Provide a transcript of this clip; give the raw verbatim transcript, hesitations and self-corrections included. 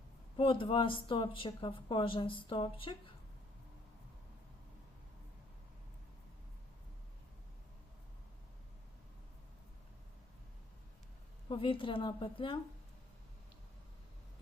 По два стовпчика в кожен стовпчик. Повітряна петля.